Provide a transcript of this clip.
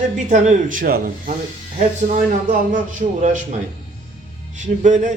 Bir tane ölçü alın. Hani hepsini aynı anda almak için uğraşmayın. Şimdi böyle.